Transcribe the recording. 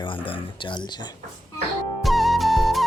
વાંધો નહીં, ચાલશે.